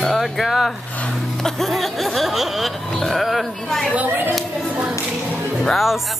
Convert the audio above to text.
Oh God. Gross.